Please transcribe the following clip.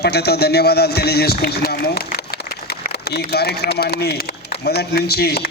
చప్పట్లతో ధన్యవాదాలు తెలియజేసుకుంటున్నాము. ఈ కార్యక్రమాన్ని మొదటి నుంచి.